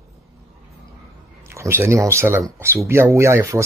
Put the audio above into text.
Kɔmhyɛni Muhammad sallam ɔsɛ obi a woyɛ ayeforɔ.